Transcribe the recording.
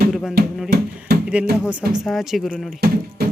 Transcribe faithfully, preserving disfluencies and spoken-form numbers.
ಚಿಗುರು ಬಂದದ್ದು ನೋಡಿ. ಇದೆಲ್ಲ ಹೊಸ ಹೊಸ ಚಿಗುರು ನೋಡಿ.